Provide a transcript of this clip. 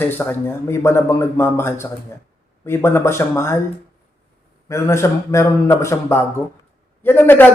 Sa kanya? May iba na bang nagmamahal sa kanya? May iba na ba siyang mahal? Meron na ba siyang bago? Yan ang nagagawa.